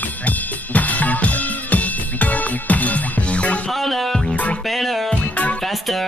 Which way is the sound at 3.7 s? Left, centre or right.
Centre.